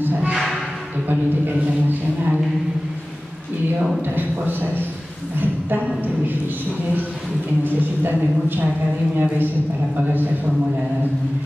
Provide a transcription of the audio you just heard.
De política internacional y de otras cosas bastante difíciles y que necesitan de mucha academia a veces para poder ser formuladas.